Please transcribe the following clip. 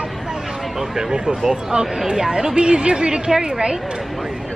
Okay, we'll put both of them. Okay, yeah, it'll be easier for you to carry, right?